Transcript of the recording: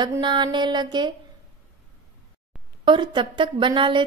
ना आने लगे। और तब तक बना ले।